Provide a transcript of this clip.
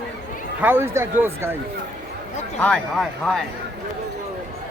How is the josh, guys? Hi, hi, hi.